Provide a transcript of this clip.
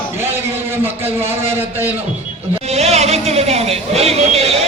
ஏழை எளிய மக்கள் வாழ்வாதாரத்தை அடைத்து விடாதே.